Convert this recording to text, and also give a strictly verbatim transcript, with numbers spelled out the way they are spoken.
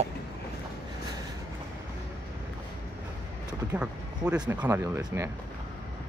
ちょっと逆光ですね、かなりのですね。